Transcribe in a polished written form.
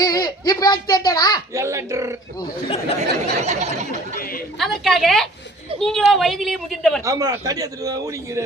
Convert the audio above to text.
இப்ப தெரியுதா? எல்லாம் டிர். அதற்காக நீங்களோ வயதிலே முதிர்ந்தவர். ஆமா, தடி எடுத்துட்டு ஊனிங்கிற.